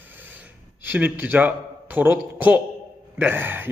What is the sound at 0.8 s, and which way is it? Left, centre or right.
A man's voice, right.